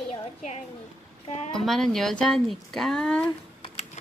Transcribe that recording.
여자니까. 엄마는 여자니까.